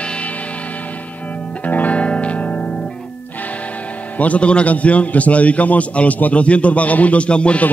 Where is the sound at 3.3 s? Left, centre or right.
Left.